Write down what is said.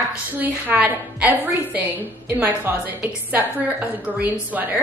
Actually had everything in my closet except for a green sweater.